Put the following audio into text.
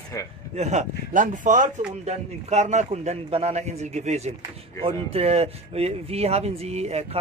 Ja, lange Fahrt und dann in Karnak und dann Bananeninsel gewesen. Genau. Und wie haben Sie